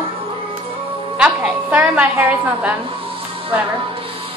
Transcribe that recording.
Okay, sorry my hair is not done. Whatever.